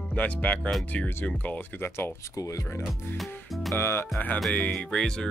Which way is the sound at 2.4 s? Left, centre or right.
Left.